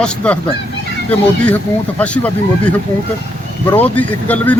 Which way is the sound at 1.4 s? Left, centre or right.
Centre.